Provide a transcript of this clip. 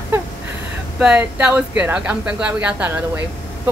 But that was good. I'm glad we got that out of the way. But